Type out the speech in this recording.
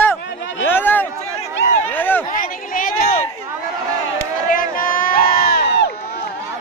లేదు.